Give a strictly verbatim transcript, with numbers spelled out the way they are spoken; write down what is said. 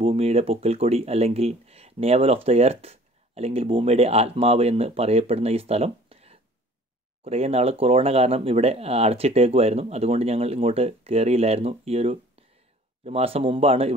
ഭൂമിയുടെ പൊക്കിൾക്കൊടി അല്ലെങ്കിൽ naval of the earth അല്ലെങ്കിൽ ഭൂമിയുടെ ആത്മാവ് എന്ന് പറയപ്പെടുന്ന ഈ സ്ഥലം കുറേ നാൾ കൊറോണ കാരണം ഇവിടെ അടച്ചിട്ടേക്കുമായിരുന്നു. അതുകൊണ്ട് ഞങ്ങൾ ഇങ്ങോട്ട് കയറിയില്ലായിരുന്നു. ഈ ഒരു ഒരു മാസം മുമ്പാണ്.